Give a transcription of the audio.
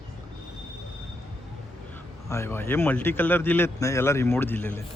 हाय वा, हे multi colour दिलेत ना, याला रिमोट दिलेले आहेत.